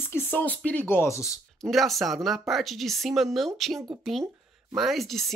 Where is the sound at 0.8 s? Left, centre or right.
Left.